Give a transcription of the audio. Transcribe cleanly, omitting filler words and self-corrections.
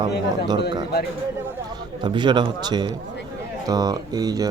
হওয়া দরকার। তা বিষয়টা হচ্ছে, তো এই যে।